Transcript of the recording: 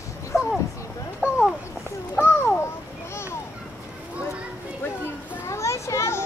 You see the zebra? What do you?